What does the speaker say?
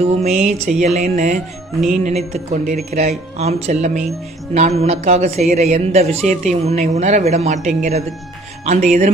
எதுவுமே செய்யலேன்னு நீ நினைத்து கொண்டிருக்கிறாய். ஆம் செல்லமே, நான் உனக்காக செய்கிற எந்த விஷயத்தையும் உன்னை உணர விட மாட்டேங்கிறது. அந்த.